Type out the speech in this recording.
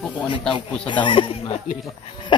Po kung anong tawag po sa dahon ng mga.